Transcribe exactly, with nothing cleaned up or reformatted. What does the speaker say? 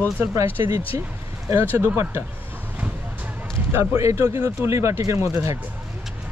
Wholesale প্রাইসটাই দিচ্ছি। এটা হচ্ছে দোপাট্টা। তারপর এটাও কিন্তু তুলি বাটিকের মধ্যে থাকবে।